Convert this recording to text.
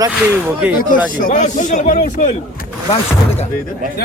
রাখতে হইব কি? 2200 টাকা।